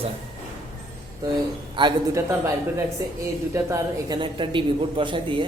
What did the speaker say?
তো আগে দুটা তার বাইর করে রাখছে, এই দুটা তার এখানে একটা ডিবি বোর্ড বসায় দিয়ে।